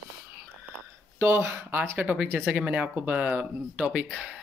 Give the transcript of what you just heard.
तो आज का टॉपिक, जैसा कि मैंने आपको टॉपिक